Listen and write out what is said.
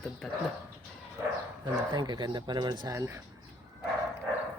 Itong tatlo. Namatay, gaganda pa naman sana.